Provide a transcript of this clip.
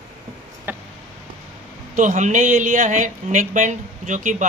तो हमने ये लिया है नेक बैंड जो कि।